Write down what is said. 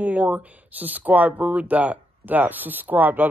More subscriber that subscribed. I